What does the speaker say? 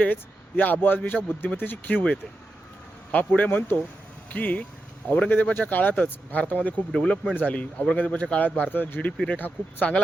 या अबू आझमीच्या बुद्धिमत्तेची कीव येते. हा पुढे म्हणतो की औरंगजेबाच्या काळातच भारतामध्ये खूप डेव्हलपमेंट झाली. औरंगजेबाच्या काळात भारताचा GDP rate हा खूप चांगला.